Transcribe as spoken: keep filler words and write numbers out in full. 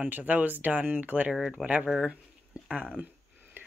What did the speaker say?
Bunch of those done, glittered, whatever. Um,